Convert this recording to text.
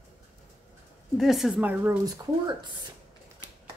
This is my rose quartz.